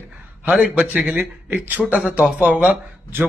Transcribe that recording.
हर एक बच्चे के लिए एक छोटा सा तोहफा होगा जो।